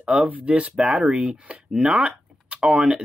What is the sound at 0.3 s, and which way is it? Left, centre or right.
Speech, right.